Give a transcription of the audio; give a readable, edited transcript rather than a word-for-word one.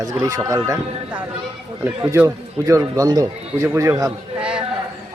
আজকের এই সকালটা মানে পুজোর গন্ধ, পুজো পুজো ভাব। হ্যাঁ।